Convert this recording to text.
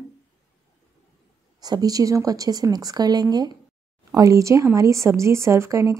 सभी चीज़ों को अच्छे से मिक्स कर लेंगे। और लीजिए हमारी सब्ज़ी सर्व करने।